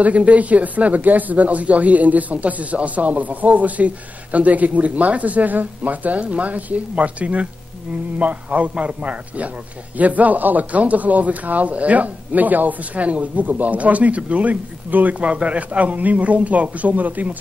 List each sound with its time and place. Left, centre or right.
0.0 s speech: right
8.5 s speech: right